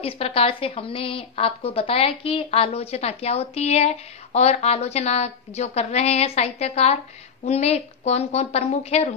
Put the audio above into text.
इस प्रकार से हमने आपको बताया कि आलोचना क्या होती है और आलोचना जो कर रहे हैं साहित्यकार उनमें कौन कौन प्रमुख है और।